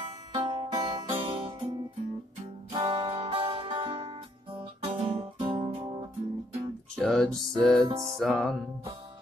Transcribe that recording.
The judge said, son,